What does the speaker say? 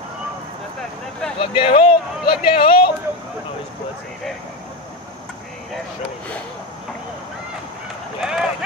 Plug that hole. Plug that hole. Oh, he's blitzing.